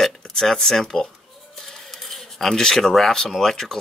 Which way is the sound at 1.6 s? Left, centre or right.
Centre.